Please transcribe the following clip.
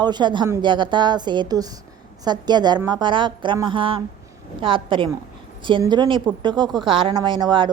ఔషధం జగతా సేతు సత్యధర్మ పరాక్రమ. తాత్పర్యము: చంద్రుని పుట్టుకకు కారణమైనవాడు.